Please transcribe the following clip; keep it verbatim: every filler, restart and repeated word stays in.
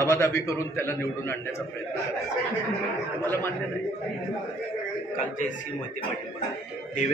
दाबादाबी करून त्याला निवडून आणण्याचा प्रयत्न करायचा, हे मला मान्य नाही. काल जयसिंह मोहिते पाटील म्हणाले.